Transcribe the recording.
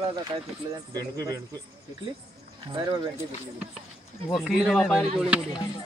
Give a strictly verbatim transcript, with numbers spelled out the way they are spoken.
काय फेकलं? बेंडकू बेंडकू. फेकली काय रे बा, बेंडकी फेकली. वकील.